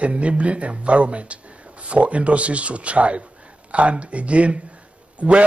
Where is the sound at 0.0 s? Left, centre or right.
Right.